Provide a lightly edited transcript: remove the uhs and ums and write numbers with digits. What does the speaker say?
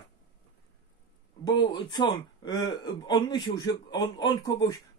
Bo co on myślał, że on kogoś